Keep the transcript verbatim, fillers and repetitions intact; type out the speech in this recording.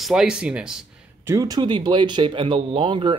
Sliciness. Due to the blade shape and the longer